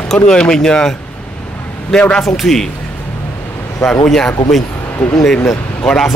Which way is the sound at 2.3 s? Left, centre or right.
Centre.